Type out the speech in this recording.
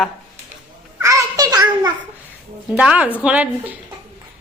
আর একটা dance. Dance ঘোড়া।